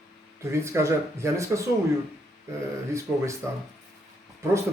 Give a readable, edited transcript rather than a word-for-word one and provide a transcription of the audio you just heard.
То він скаже: я не скасовую військовий стан. Просто